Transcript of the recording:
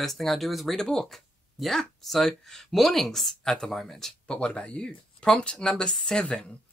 First thing I do is read a book. Yeah, so mornings at the moment. But what about you? Prompt number 7.